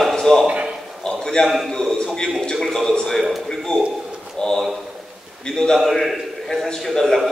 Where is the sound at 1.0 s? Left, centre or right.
Centre.